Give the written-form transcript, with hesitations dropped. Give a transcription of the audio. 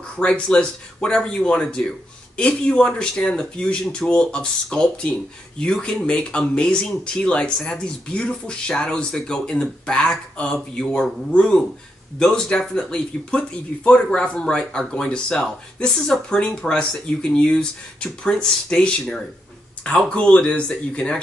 Craigslist, whatever you want to do. If you understand the fusion tool of sculpting, you can make amazing Tealights that have these beautiful shadows that go in the back of your room. Those definitely, if you photograph them right, are going to sell. This is a printing press that you can use to print stationery. How cool it is that you can actually